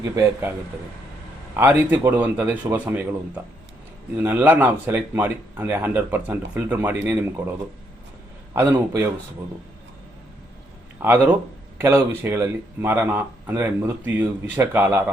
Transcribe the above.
ಬೇಕಾಗುತ್ತದೆ. ಆ ರೀತಿ ಕೊಡುವಂಥದ್ದೇ ಶುಭ ಸಮಯಗಳು ಅಂತ. ಇದನ್ನೆಲ್ಲ ನಾವು ಸೆಲೆಕ್ಟ್ ಮಾಡಿ, ಅಂದರೆ 100% ಫಿಲ್ಟರ್ ಮಾಡಿನೇ ನಿಮ್ಗೆ ಕೊಡೋದು. ಅದನ್ನು ಉಪಯೋಗಿಸ್ಬೋದು. ಆದರೂ ಕೆಲವು ವಿಷಯಗಳಲ್ಲಿ ಮರಣ, ಅಂದರೆ ಮೃತ್ಯು, ವಿಷಕಾಲ.